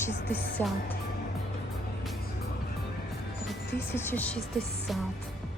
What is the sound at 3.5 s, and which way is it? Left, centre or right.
Speech, centre.